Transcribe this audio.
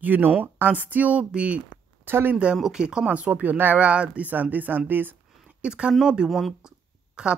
And still be telling them, okay, come and swap your naira, this and this and this. It cannot be one.